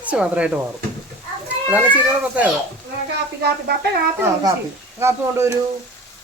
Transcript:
മാത്രമായിട്ട് മാറും. അതാണ് ചീരയുടെ പ്രത്യേകത. കാപ്പി കാപ്പി പപ്പ കാപ്പി. ആ, കാപ്പി കാപ്പി കൊണ്ടുവരൂ.